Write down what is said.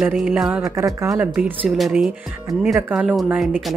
ఇలా రకరకాల beads jewellery అన్ని రకాలు ఉన్నాయండి.